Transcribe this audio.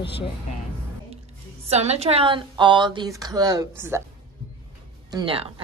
So I'm gonna try on all these clothes. No.